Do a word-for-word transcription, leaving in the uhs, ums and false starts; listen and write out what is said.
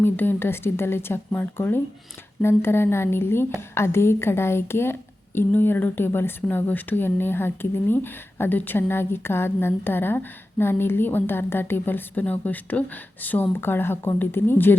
ಇದು ಇಂಟ್ರೆಸ್ಟ್ ಇದ್ದಲ್ಲಿ ಚೆಕ್ ಮಾಡ್ಕೊಳ್ಳಿ. ನಂತರ ನಾನಿಲ್ಲಿ ಅದೇ ಕಡಾಯಿಗೆ ಇನ್ನೂ ಎರಡು ಟೇಬಲ್ ಸ್ಪೂನ್ ಆಗುವಷ್ಟು ಎಣ್ಣೆ ಹಾಕಿದ್ದೀನಿ. ಅದು ಚೆನ್ನಾಗಿ ಕಾದ ನಂತರ ನಾನಿಲ್ಲಿ ಒಂದು ಅರ್ಧ ಟೇಬಲ್ ಸ್ಪೂನ್ ಆಗುವಷ್ಟು ಸೋಂಪು ಕಾಳು ಹಾಕ್ಕೊಂಡಿದ್ದೀನಿ.